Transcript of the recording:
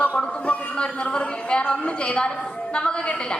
കൊടുക്കുമ്പോൾ കിട്ടുന്ന ഒരു നിർവൃതി വേറെ ഒന്നും ചെയ്താലും നമുക്ക് കിട്ടില്ല.